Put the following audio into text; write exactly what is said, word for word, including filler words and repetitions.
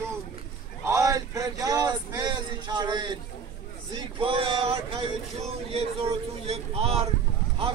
Այլ փրկյա զմեզ ի չարեն, զի քո է արքայություն եւ զորություն եւ փառք։